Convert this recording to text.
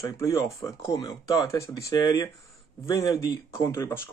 Ai playoff come ottava testa di serie venerdì contro i Baskonia.